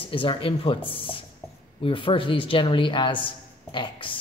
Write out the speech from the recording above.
Is our inputs. We refer to these generally as X.